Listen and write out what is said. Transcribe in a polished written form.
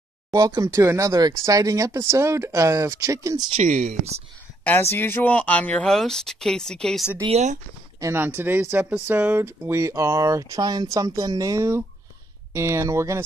Welcome to another exciting episode of Chickens Choose. As usual, I'm your host, Casey Quesadilla, and on today's episode, we are trying something new, and we're going to